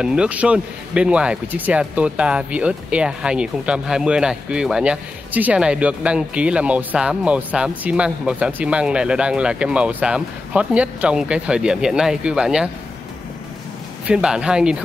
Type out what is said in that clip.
Nước sơn bên ngoài của chiếc xe Toyota Vios E 2020 này quý vị bạn nhé. Chiếc xe này được đăng ký là màu xám xi măng. Màu xám xi măng này là đang là cái màu xám hot nhất trong cái thời điểm hiện nay quý vị bạn nhé. Phiên bản.